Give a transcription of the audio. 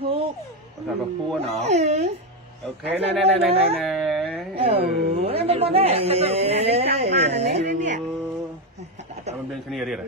ប្រាសាទពពួនណ OK ណែណែណែណែណែ អូ មិនមកដែរ ចង់បានអានេះនេះ អត់មានគ្នាទៀត។